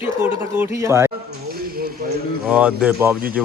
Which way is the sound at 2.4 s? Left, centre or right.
Centre.